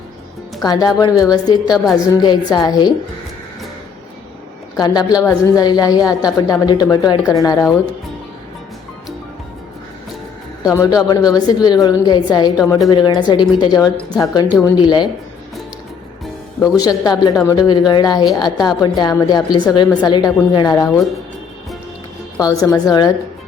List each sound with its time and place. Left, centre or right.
0.6 s a woman's voice: centre
4.8 s a woman's voice: centre
10.6 s a woman's voice: centre
13.9 s a woman's voice: centre
16.6 s a woman's voice: centre
22.4 s a woman's voice: centre